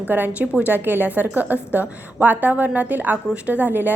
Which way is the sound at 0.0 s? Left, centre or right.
Right.